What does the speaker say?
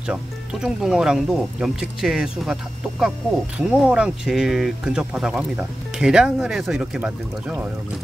토종붕어랑도 염색체 수가 다 똑같고 붕어랑 제일 근접하다고 합니다. 개량을 해서 이렇게 만든 거죠, 여러분들.